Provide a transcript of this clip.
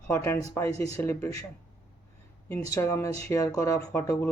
Hot and spicy celebration. ইনস্টাগ্রামে share করা ফটোগুলো।